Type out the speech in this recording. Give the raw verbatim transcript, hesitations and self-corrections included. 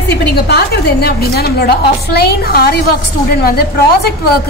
இப்போ நீங்கள் பார்க்குறது என்ன அப்படின்னா, நம்மளோட ஆஃப்லைன் ஆரி ஒர்க் ஸ்டூடெண்ட் வந்து ப்ராஜெக்ட் ஒர்க்.